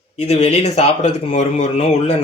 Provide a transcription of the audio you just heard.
இது வெளியில் சாப்பிட்றதுக்கு மொறு மொறுனும் உள்ள.